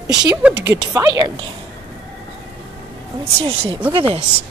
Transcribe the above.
She would get fired. I mean, seriously, look at this.